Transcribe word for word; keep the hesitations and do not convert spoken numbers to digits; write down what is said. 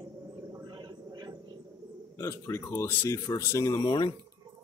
That's pretty cool to see first thing in the morning.